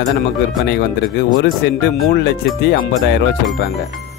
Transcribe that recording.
அதான் நமக்கு விற்பனைக்கு வந்திருக்கு. ஒரு சென்ட் 3,50,000 ரூபா சொல்கிறாங்க.